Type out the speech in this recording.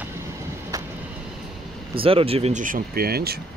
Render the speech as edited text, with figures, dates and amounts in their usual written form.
0,95.